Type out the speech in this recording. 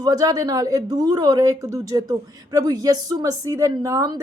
وجہ دے نال ایہہ دور ہو رہے اک دوجے توں، پربھو یسوع مسیح دے نام۔